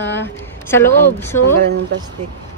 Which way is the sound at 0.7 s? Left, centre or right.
Centre.